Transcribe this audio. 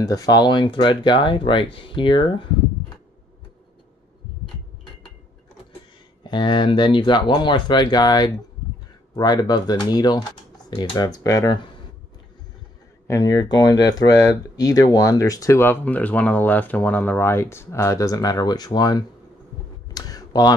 The following thread guide right here. And then you've got one more thread guide right above the needle. See if that's better. And you're going to thread either one. There's two of them. There's one on the left and one on the right. It doesn't matter which one. While I'm